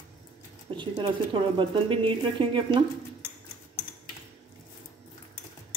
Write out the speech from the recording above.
अच्छी तरह से थोड़ा बर्तन भी नीट रखेंगे अपना।